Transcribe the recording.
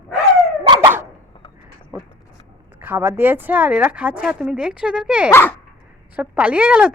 ও খাবার দিয়েছে আর এরা খাচ্ছে, আর তুমি দেখছো এদেরকে? সব পালিয়ে গেল।